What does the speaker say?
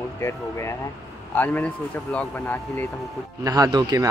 Dead हो गया है। आज मैंने सोचा ब्लॉग बना ही लेता हूँ कुछ। नहा धो के मैं।